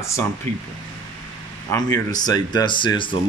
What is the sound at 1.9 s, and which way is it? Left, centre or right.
Speech, centre.